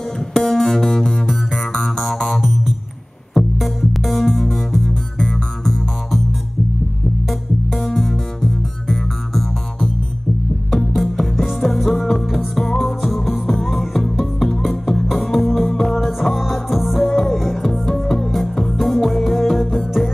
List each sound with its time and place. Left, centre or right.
0.3 s music: centre
7.2 s music: centre